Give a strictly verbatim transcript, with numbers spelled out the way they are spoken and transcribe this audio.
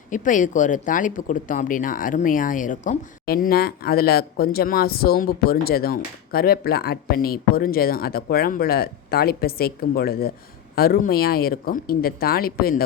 இப்போ இதுக்கு ஒரு தாளிப்பு கொடுத்தோம் அப்படின்னா அருமையாக இருக்கும். எண்ணெய் அதில் கொஞ்சமாக சோம்பு பொரிஞ்சதும் கருவேப்பிலை ஆட் பண்ணி பொரிஞ்சதும் அதை குழம்புல தாளிப்பை சேர்க்கும் பொழுது அருமையாக இருக்கும். இந்த தாளிப்பு இந்த.